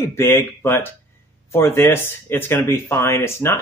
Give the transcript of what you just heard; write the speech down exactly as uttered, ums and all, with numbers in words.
Big, but for this, it's gonna be fine. It's not